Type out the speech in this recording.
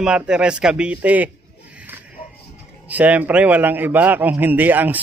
Martires, Cavite. Siyempre, walang iba kung hindi ang